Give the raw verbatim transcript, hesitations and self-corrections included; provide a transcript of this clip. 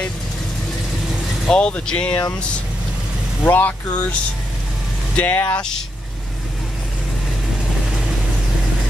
All the jams, rockers, dash.